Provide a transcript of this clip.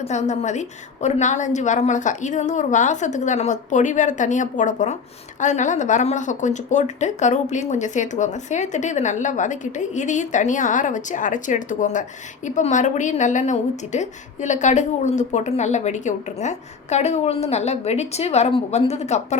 தகுந்த மாதிரி ஒரு 4-5 வரமிளகா, இது வந்து ஒரு வாசத்துக்கு தான், நம்ம பொடி வேறு தனியாக போட போகிறோம். அதனால அந்த வரமிளகா கொஞ்சம் போட்டுட்டு கருவேப்பிலையும் கொஞ்சம் சேர்த்துக்கோங்க. சேர்த்துட்டு இதை நல்லா வதக்கிட்டு இதையும் தனியாக ஆற வச்சு அரைச்சி எடுத்துக்கோங்க. இப்போ மறுபடியும் நல்லெண்ணெய் ஊற்றிட்டு இதில் கடுகு உளுந்து போட்டு நல்லா வெடிக்க விட்ருங்க. கடுகு உளுந்து நல்லா வெடித்து வந்ததுக்கப்புறம்.